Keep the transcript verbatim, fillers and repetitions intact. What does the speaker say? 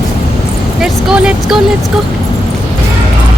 Let's go, let's go, let's go.